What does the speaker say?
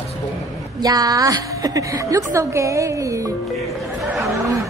Dạ. Looks so gay.